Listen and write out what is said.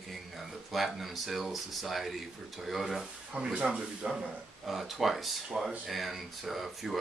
The Platinum Sales Society for Toyota. How many times have you done that? Twice. Twice? And a few